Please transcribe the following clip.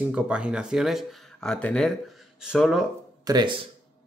Paginaciones a tener solo 3.